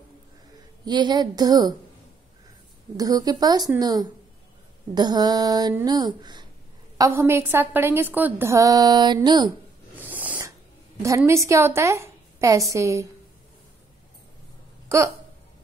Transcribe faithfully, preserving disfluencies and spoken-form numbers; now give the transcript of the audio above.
ये है ध, ध के पास न, धन। अब हम एक साथ पढ़ेंगे इसको, धन। धन में क्या होता है? पैसे। क।